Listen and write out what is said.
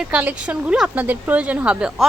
কালেকশনগুলো আপনাদের প্রয়োজন হবে।